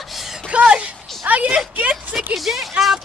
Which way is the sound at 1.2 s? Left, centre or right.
Right.